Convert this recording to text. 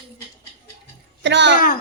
3.